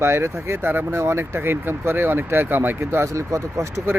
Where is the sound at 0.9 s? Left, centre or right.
Right.